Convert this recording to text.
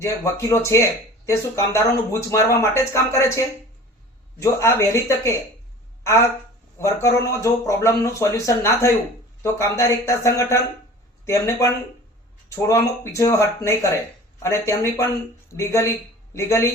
જે વકીલો છે તે શું કામદારોનું બૂચ મારવા માટે જ કામ કરે છે? જો આ વહેલી તકે આ વર્કરોનો જો પ્રોબ્લેમનું સોલ્યુશન ના થયું તો કામદાર એકતા સંગઠન તેમને પણ છોડવામાં પીછે હટ નહીં કરે અને તેમની પણ લીગલી.